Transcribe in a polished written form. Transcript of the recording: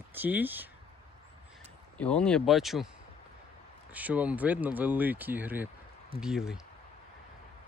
Тій. І он я бачу, що вам видно, великий гриб, білий.